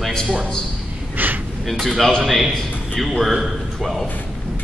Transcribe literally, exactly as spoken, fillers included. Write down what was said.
Playing sports. In two thousand eight, you were twelve.